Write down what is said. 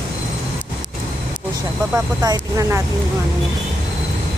Po siya. Baba po tayo, tingnan natin yung ano niya.